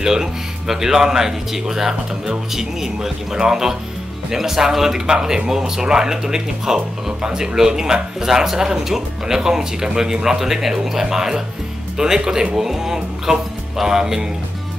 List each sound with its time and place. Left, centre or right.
0.0 s speech: centre